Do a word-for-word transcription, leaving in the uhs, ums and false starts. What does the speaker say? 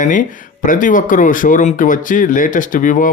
అని ప్రతి ఒక్కరూ షోరూంకి వచ్చి లేటెస్ట్ వివో.